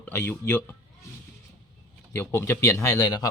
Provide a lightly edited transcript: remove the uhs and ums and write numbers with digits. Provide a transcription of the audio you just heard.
อายุเยอะ เดี๋ยวผมจะเปลี่ยนให้เลยนะครับ